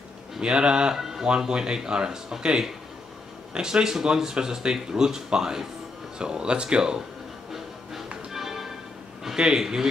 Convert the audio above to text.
Miata 1.8 RS. Okay, next race we're going to special stage Route 5. So let's go. Okay, here we